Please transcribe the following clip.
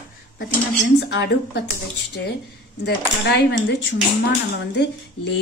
பார்த்தீங்கன்னா ஃப்ரெண்ட்ஸ், அடுப்பு பற்ற வச்சுட்டு இந்த கடாய் வந்து சும்மா நம்ம வந்து